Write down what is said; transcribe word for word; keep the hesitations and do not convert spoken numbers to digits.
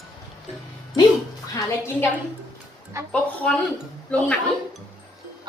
นิ่มหาอะไรกินกัน ป๊อปคอร์นโรงหนัง